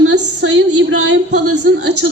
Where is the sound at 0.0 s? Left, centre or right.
Right.